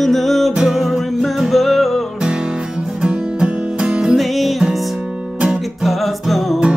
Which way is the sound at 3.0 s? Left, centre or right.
Centre.